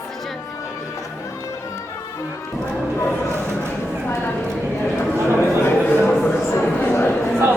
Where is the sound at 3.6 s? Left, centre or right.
Left.